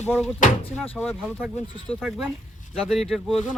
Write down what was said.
বড় করতে পারছি না। সবাই ভালো থাকবেন, সুস্থ থাকবেন। যাদের ইটের প্রয়োজন।